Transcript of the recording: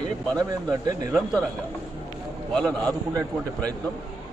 మనం ఏంటంటే నిరంతరంగా వాళ్ళని ఆదుకునేటువంటి ప్రయత్నం.